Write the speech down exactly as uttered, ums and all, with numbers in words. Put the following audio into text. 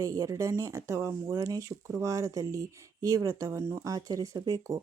ಎರಡನೇ ಅಥವಾ ಮೂರನೇ ಶುಕ್ರವಾರದಲ್ಲಿ ಈ ವ್ರತವನ್ನು ಆಚರಿಸಬೇಕು.